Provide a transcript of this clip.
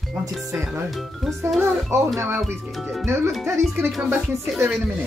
Wanted to say hello. What's hello? Oh, now Albie's getting jet. No, look, Daddy's going to come back and sit there in a minute.